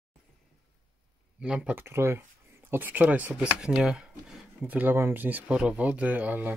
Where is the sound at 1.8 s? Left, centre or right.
Right.